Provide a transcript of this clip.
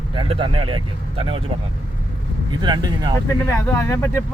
രണ്ട്, തന്നെ കളിയാക്കിയത്, തന്നെ കുറിച്ച് പറഞ്ഞത്. ഇത് രണ്ടും ഞാൻ പിന്നെ അത് അതിനെപ്പറ്റി.